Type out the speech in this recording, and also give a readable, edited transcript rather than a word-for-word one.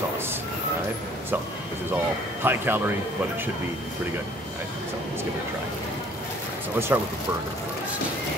Sauce. All right, so this is all high calorie, but it should be pretty good. All right, so let's give it a try. So let's start with the burger first.